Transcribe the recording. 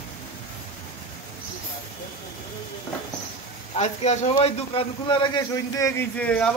আজকে সবাই দোকান খোলার আগে সন্ধ্যে গেছে।